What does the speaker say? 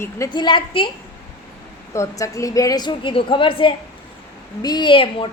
બીક નથી લાગતી? તો ચકલી બેને શું કીધું ખબર છે? બી એ મોટા.